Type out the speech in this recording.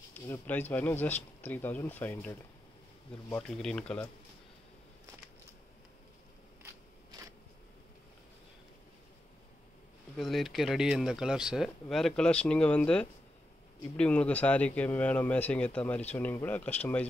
இது ப்ரைஸ் பார்த்தீங்கன்னா ஜஸ்ட் 3500. இது bottle green colour. இப்போ இதில் இருக்க ரெடி இந்த கலர்ஸு. வேறு கலர்ஸ் நீங்கள் வந்து இப்படி உங்களுக்கு சாரீக்கு வேணும் மேசிங் ஏற்ற மாதிரி சொன்னீங்க கூட கஸ்டமைஸ்.